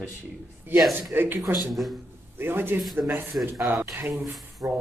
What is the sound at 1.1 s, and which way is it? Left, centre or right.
A man's voice, right.